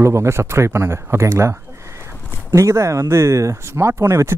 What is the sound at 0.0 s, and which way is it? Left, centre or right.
Speech, right.